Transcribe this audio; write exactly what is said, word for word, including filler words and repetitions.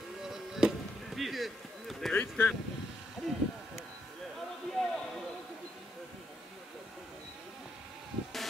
Eight ten.